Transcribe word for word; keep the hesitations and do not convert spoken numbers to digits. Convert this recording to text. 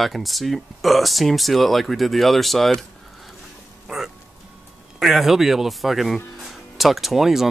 Back and seam, uh, seam seal it like we did the other side. Yeah, he'll be able to fucking tuck twenties on.